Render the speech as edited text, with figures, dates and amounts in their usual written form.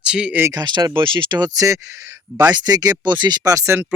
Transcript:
এই ঘাসটার বৈশিষ্ট্য হচ্ছে 22 থেকে 25%